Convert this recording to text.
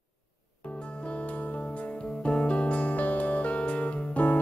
(no speech)